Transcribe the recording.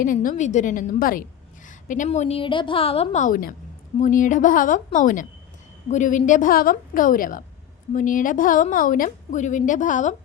എന്നും വിദുരനെന്നും പറയും. പിന്നെ മുനിയുടെ ഭാവം മൗനം, മുനിയുടെ ഭാവം മൗനം, ഗുരുവിന്റെ ഭാവം ഗൗരവം. മുനിയുടെ ഭാവം മൗനം, ഗുരുവിന്റെ ഭാവം.